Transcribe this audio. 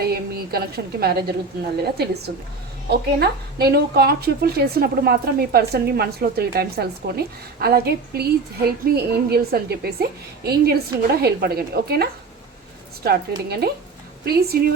మీ కనెక్షన్కి marriage జరుగుతుందా లేదా తెలుస్తుంది. ఓకేనా? నేను కార్డ్ షఫుల్ చేసినప్పుడు మాత్రం మీ పర్సన్ని మనసులో 3 టైమ్స్ తలుసుకొని, అలాగే please help me angels అని చెప్పేసి ఏంజల్స్ని కూడా హెల్ప్ అడగండి. ఓకేనా? స్టార్ట్ రీడింగ్ అండి. ప్లీజ్.